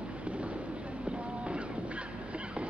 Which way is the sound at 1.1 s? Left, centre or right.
Right.